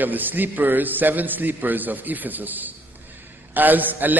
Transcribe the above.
Of the sleepers, seven sleepers of Ephesus, as a